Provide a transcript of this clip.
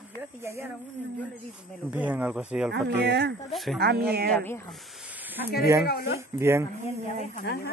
Yo si ya era uno, yo le digo, me lo Bien, algo así olfativo. Sí. A miel. Bien, bien.